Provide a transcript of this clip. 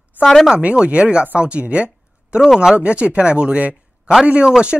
စာထဲမှာမင်းကိုရဲတွေကစောင့်ကြည့်နေတယ်။သူတို့ကိုငါတို့မျက်ခြေဖြတ်နိုင်ဖို့လိုတယ်။ဂါဒီလီယွန်ကို